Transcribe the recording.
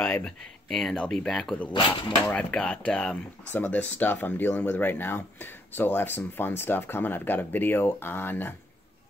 And I'll be back with a lot more. I've got some of this stuff I'm dealing with right now, so we'll have some fun stuff coming. I've got a video on